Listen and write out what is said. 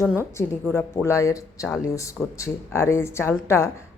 জন্য চিনিগুড়া পোলাওয়ের চাল ইউজ করছি। আর এই চালটা